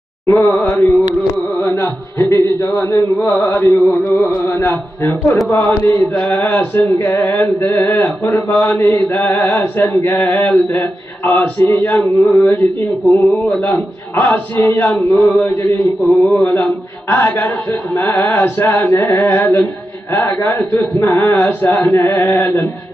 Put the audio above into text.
Var yoluna, bir canım var yoluna. Kurban edesim geldi, kurban edesim geldi. Asiyem mücrim kulum, Asiyem mücrim kulum. Eğer tutmasan elim, eğer tutmasan elim.